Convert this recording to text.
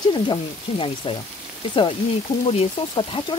경향이 있어요. 그래서 이 국물이 소스가 다